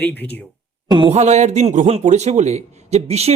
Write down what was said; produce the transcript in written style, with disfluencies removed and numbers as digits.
এই ভিডিও। মহালয়ার দিন গ্রহণ পড়েছে বলে যে বিশেষ।